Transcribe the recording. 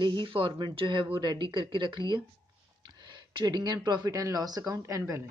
ही format जो है वो रेडी करके रख लिया, trading and profit and loss account and balance.